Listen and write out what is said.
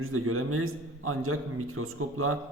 Göremeyiz ancak mikroskopla.